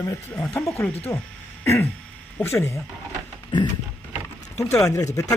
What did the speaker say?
텀버클 후드도 옵션이에요. 통짜가 아니라 이제 메탈.